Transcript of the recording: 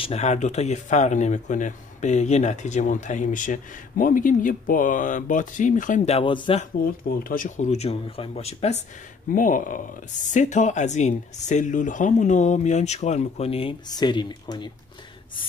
هر دوتا یه فرق نمی‌کنه، به یه نتیجه منتهی می‌شه. ما می‌گیم یه باتری می‌خوایم 12 ولت ولتاژ خروجیمون می‌خوایم باشه. پس ما سه تا از این سلول هامون رو میایم چیکار می‌کنیم؟ سری می‌کنیم.